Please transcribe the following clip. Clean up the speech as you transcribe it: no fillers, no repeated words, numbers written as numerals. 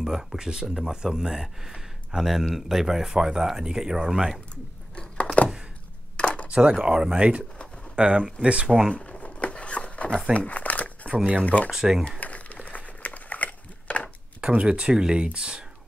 Which is under my thumb there, and then they verify that and you get your RMA. So that got RMA'd. This one, I think from the unboxing, comes with two leads.